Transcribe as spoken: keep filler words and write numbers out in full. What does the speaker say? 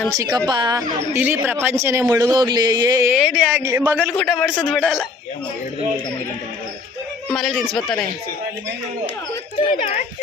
ನಮ್ಮ ಚಿಕ್ಕಪ್ಪ ಇಡೀ ಪ್ರಪಂಚನೇ ಮುಳುಗೋಗ್ಲಿ, ಏ- ಏನೇ ಆಗ್ಲಿ, ಮಗನ್ ಊಟ ಮಾಡ್ಸೋದು ಬಿಡಲ್ಲ. ಮನೇಲಿ ತಿನ್ಸ್ಬತ್ತಾನೆ.